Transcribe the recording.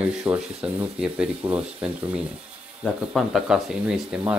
Ușor și să nu fie periculos pentru mine. Dacă panta casei nu este mare,